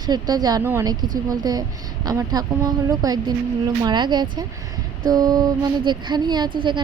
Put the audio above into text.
সেটা জানো, অনেক কিছু বলতে আমার ঠাকুমা হলো কয়েকদিন হলো মারা গেছে। তো মানে যেখানেই আছে সেখানে।